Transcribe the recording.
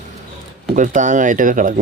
നമുക്കൊരു താങ്ങായിട്ടൊക്കെ കിടക്കും.